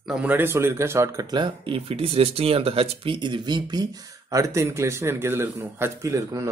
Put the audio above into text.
நான் முன்னாடியே சொல்லியிருக்கேன் ஷார்ட்கட்டில், if it is resting அந்த ஹெச்பி, இது விபி. அடுத்த இன்க்ளினேஷன் எனக்கு எதில் இருக்கணும்? ஹெச்பியில் இருக்கணும்னு.